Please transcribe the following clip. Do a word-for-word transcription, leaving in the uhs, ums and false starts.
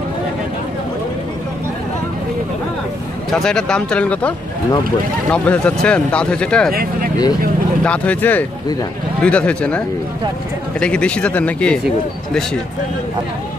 চাচা, এটার দাম চালেন কত? নব্বই। নব্বই হাজার চাচ্ছেন। দাঁত হয়েছে এটা? দাঁত হয়েছে? দুই দাঁত। দুই দাঁত হয়েছে না? এটা কি দেশি জাতের নাকি? দেশি।